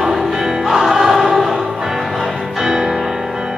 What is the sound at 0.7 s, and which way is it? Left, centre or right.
Music, centre.